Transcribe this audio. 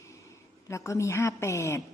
แล้วก็มี58